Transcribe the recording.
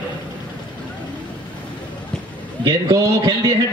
गेंद को खेल दिया है।